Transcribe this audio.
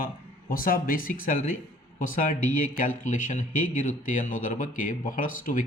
ಹೊಸ basic salary, ಹೊಸ DA calculation ಹೇಗಿರುತ್ತೆ ಅನ್ನೋದರ ಬಗ್ಗೆ ಬಹಳಷ್ಟು.